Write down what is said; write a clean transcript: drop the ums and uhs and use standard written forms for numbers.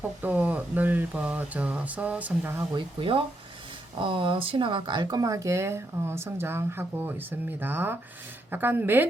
폭도 넓어져서 성장하고 있고요. 신화가 깔끔하게 성장하고 있습니다. 약간 맨